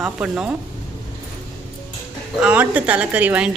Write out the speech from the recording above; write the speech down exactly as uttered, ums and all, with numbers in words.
சாப்பிட்ணும். ஆட்டு தலைக்கறி வாங்கிட்டு.